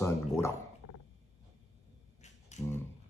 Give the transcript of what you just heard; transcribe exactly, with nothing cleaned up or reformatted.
Ngũ độc. Ừ.